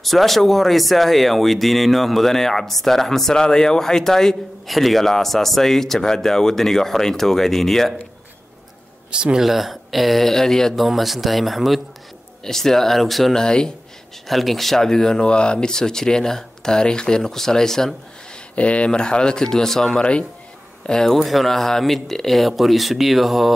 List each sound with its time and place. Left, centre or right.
0.0 s speech: centre
9.1 s speech: centre
9.4 s speech: centre
10.9 s speech: centre
13.4 s speech: centre
14.2 s speech: centre
18.5 s speech: left; by 23.5 s centre